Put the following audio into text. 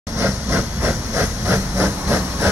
(no speech)